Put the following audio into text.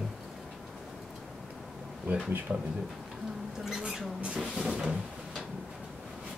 Where, which part is it? The lower jaw.